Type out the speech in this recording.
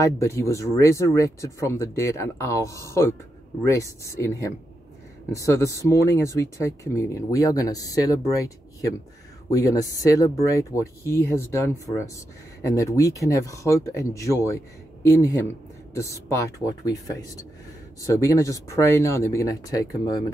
But he was resurrected from the dead, and our hope rests in him. And so this morning, as we take communion, we are going to celebrate him. We're going to celebrate what he has done for us, and that we can have hope and joy in him despite what we faced. So we're going to just pray now, and then we're going to take a moment.